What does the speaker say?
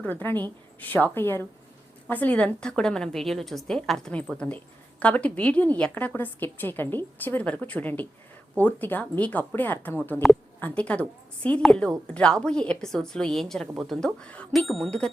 Rudrani shock అయ్యారు? అసలు ఇదంతా కూడా మనం వీడియోలో చూస్తే అర్థమైపోతుంది. కాబట్టి వీడియోని ఎక్కడా కూడా స్కిప్ చేయకండి, చివరి వరకు చూడండి. పూర్తిగా మీకు అప్పుడే అర్థమవుతుంది. అంతేకాదు, సీరియల్లో రాబోయే ఎపిసోడ్స్లో ఏం జరగబోతుందో మీకు ముందుగా